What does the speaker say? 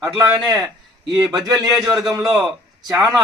అట్లాగనే ఈ బద్వేల్ నియోజకవర్గంలో చాలా